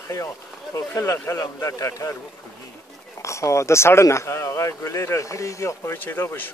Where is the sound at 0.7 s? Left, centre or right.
Left.